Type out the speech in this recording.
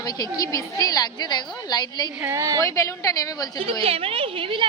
কি বিশ্রী লাগছে দেখো, লাইট লাইট। ওই বেলুনটা নেবে বলছে দোয়েল। ক্যামেরায় হেভি।